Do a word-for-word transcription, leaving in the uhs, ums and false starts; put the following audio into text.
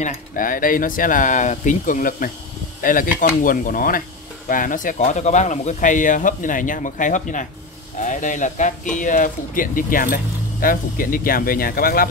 Này, đấy, đây nó sẽ là kính cường lực này. Đây là cái con nguồn của nó này. Và nó sẽ có cho các bác là một cái khay hấp như này nhá, một khay hấp như này. Đấy, đây là các cái phụ kiện đi kèm đây. Các phụ kiện đi kèm về nhà các bác lắp.